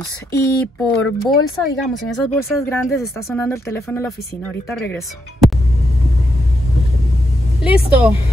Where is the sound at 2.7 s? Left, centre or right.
Centre.